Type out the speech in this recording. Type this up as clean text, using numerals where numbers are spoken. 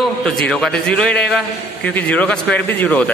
तो 0 का तो 0 ही रहेगा, क्योंकि 0 का स्क्वायर भी 0 होता है।